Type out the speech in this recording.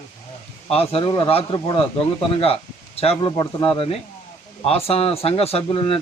ఆ సరువులో రాత్రిపూట దొంగతనంగా చేపలు పడుతున్నారని ఆ సంఘ సభ్యులు.